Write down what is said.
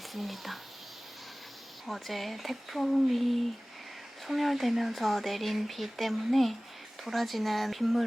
있습니다. 어제 태풍이 소멸되면서 내린 비 때문에 도라지는 빗물.